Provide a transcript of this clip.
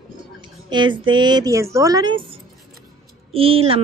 Es de 10 dólares. Y la